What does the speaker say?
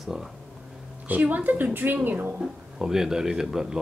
She wanted to drink. Vomiting and diarrhea, get blood loss.